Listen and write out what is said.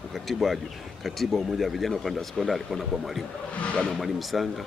Katibu wa umoja wa vijana upande wa sekondari alikuwa anakuwa mwalimu. Bwana Mwalimu Sanga.